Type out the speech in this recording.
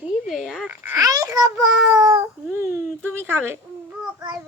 দিবে। আমি খাবো। তুমি খাবে।